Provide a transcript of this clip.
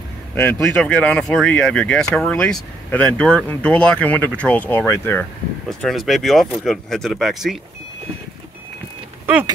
And please don't forget, on the floor here, you have your gas cover release, and then door lock and window controls all right there. Let's turn this baby off. Let's go head to the back seat. Okay.